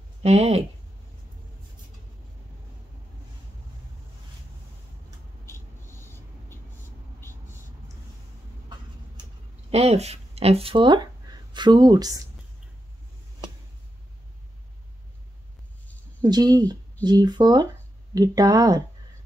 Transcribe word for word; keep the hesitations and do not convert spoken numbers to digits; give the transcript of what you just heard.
egg. F, F for fruits. G, G for guitar.